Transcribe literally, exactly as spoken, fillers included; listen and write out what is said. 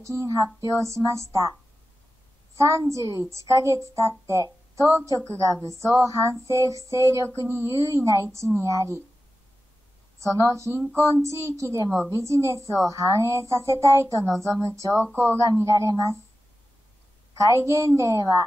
近発表しました。さんじゅういっかげつ経って、当局が武装反政府勢力に優位な位置にあり、その貧困地域でもビジネスを繁栄させたいと望む兆候が見られます。戒厳令は、